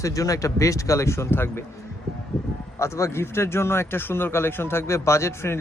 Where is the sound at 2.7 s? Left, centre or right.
Left.